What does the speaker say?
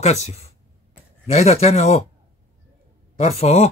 مكثف. نعيدها تاني اهو، طرف اهو.